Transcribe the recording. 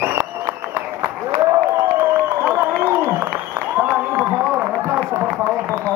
Carla Green, por favor, un aplauso, por favor, por favor.